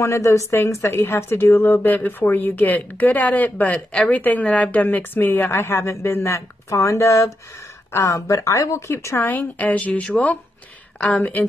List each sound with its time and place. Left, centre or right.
0.0 s a woman's voice: left
9.3 s speech: left